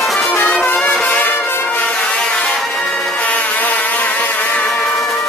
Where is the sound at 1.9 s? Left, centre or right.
Centre.